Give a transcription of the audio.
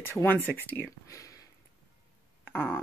to 160.